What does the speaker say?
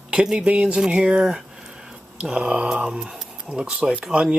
Kidney beans in here. Looks like onion.